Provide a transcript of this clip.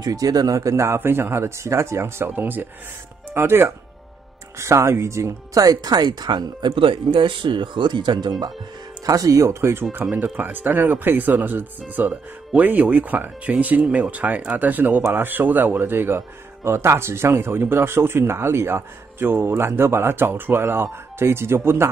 去接着呢，跟大家分享它的其他几样小东西啊。这个鲨鱼精在泰坦，哎不对，应该是合体战争吧？它是也有推出 Commander Class，但是那个配色呢是紫色的。我也有一款全新没有拆啊，但是呢我把它收在我的这个大纸箱里头，已经不知道收去哪里啊，就懒得把它找出来了啊。这一集就不拿。